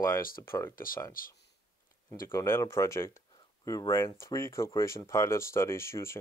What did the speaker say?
The product designs. In the GoNano project, we ran 3 co-creation pilot studies using